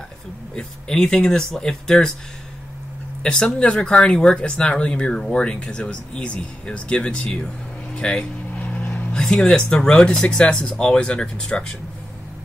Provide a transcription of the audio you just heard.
If anything in this, if something doesn't require any work, it's not really going to be rewarding because it was easy. It was given to you. Okay? I think of this. The road to success is always under construction.